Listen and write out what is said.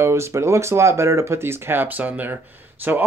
But it looks a lot better to put these caps on there. So.